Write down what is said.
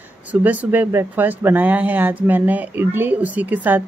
सुबह सुबह ब्रेकफास्ट बनाया है आज मैंने इडली, उसी के साथ।